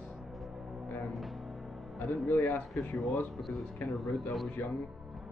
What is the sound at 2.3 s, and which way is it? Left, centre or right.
Speech, left.